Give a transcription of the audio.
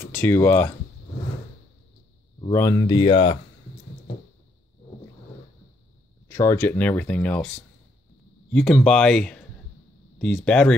To run the charge it and everything else. You can buy these battery